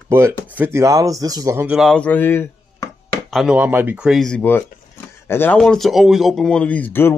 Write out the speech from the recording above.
But $50, this was $100 right here. I know I might be crazy, but... And then I wanted to always open one of these good